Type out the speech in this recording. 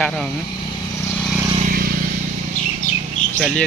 रहा हूँ। चलिए।